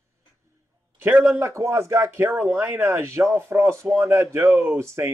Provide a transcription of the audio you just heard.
Carolyn Lacroix's got Carolina, Jean-Francois Nadeau, St.